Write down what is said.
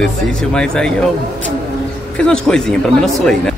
Exercício, mas aí eu fiz umas coisinhas, pelo menos suei, né?